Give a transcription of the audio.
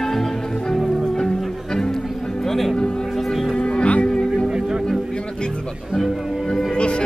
Pijem rakicu, bato.